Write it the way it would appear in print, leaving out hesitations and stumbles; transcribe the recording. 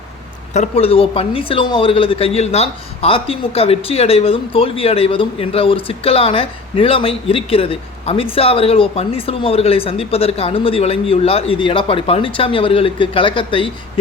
தற்பொழுது ஓ பன்னீர்செல்வம் அவர்களது கையில்தான் அதிமுக வெற்றி அடைவதும் தோல்வி அடைவதும் என்ற ஒரு சிக்கலான நிலைமை இருக்கிறது. அமித்ஷா அவர்கள் ஓ பன்னீர்செல்வம் அவர்களை சந்திப்பதற்கு அனுமதி வழங்கியுள்ளார். இது எடப்பாடி பழனிசாமி அவர்களுக்கு கலக்கத்தை